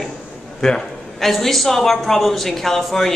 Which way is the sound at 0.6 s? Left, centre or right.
Centre.